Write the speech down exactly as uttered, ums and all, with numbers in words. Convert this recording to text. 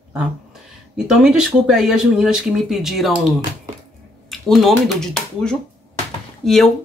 Tá? Então me desculpe aí as meninas que me pediram o nome do dito cujo e eu